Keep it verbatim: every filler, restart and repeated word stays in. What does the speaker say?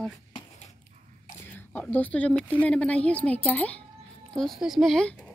और और दोस्तों जो मिट्टी मैंने बनाई है इसमें क्या है, तो दोस्तों इसमें है।